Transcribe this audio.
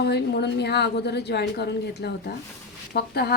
होईल म्हणून मी हा अगोदरच जॉईन करून घेतला होता. फक्त हा.